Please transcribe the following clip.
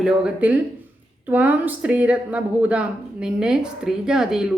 ലോകത്തിൽ ത്വാം സ്ത്രീരത്നഭൂതാം നിന്നെ സ്ത്രീജാതിയിൽ.